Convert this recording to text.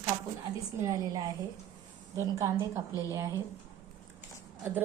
कापून आधीच मिळालेला आहे. 2 कांदे कापलेले आहेत. अद्रक.